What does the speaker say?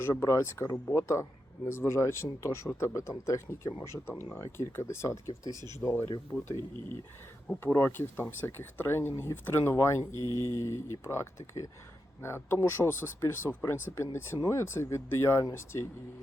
Жебрацька робота, незважаючи на те, що у тебе там техніки може там на кілька десятків тисяч доларів бути, і купу років там всяких тренінгів, тренувань і практики. Тому що суспільство, в принципі, не цінує цей вид діяльності і.